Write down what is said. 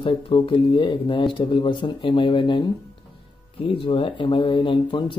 5 Pro के लिए एक नया stable version MIUI 9 की जो है MIUI 9.